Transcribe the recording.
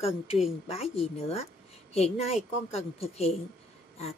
Cần truyền bá gì nữa. Hiện nay con cần thực hiện.